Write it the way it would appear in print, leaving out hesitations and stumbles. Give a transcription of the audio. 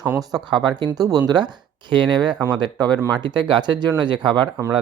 সমস্ত খাবার কিন্তু বন্ধুরা খেয়ে নেবে। আমাদের টবের মাটিতে গাছের জন্য যে খাবার আমরা।